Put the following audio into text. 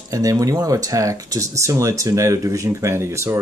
And then when you want to attack, just similar to NATO Division Commander, you saw